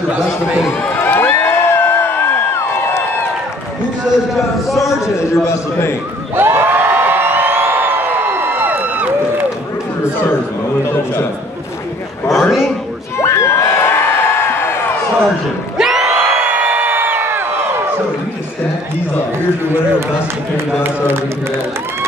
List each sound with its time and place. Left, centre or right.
0.7 s crowd: left
4.8 s a man's voice: left
6.3 s crowd: right
12.3 s a sound: centre
13.2 s crowd: left
15.8 s crowd: centre; by 17.6 s right